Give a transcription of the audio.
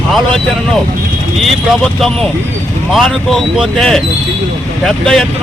ఆలోచనను ఈ ప్రభుత్వము మానుకోకపోతే పెద్ద ఎత్తున.